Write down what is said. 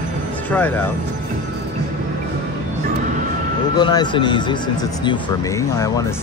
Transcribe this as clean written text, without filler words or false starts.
Let's try it out. We'll go nice and easy since it's new for me. I want to